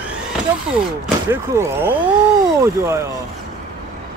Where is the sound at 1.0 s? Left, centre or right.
Centre.